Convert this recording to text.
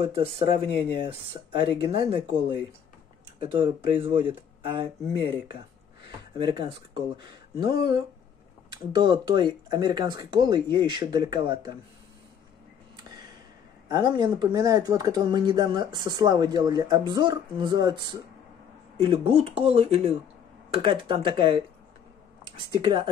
Это сравнение с оригинальной колой, которую производит Америка, американская кола. Но до той американской колы ей еще далековато. Она мне напоминает, вот, которую мы недавно со Славой делали обзор, называется или Good Cola, или какая-то там такая